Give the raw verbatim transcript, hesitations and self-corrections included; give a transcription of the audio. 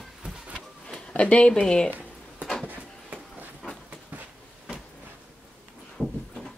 A day bed.